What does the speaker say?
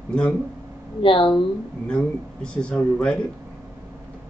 能. 能。能. This is how you write it.